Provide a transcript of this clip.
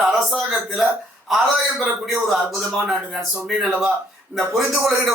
அரசாங்கத்தில் ஆதாயம் பெறக்கூடிய ஒரு அற்புதமான ஆண்டு. நான் சொன்னேன் அல்லவா, இந்த புரிந்து கொள்கின்ற.